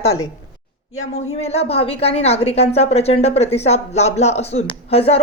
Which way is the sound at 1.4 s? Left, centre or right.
Left.